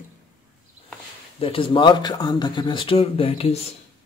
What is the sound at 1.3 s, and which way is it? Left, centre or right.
Speech, left.